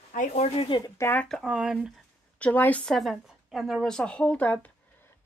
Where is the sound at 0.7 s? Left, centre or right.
Left.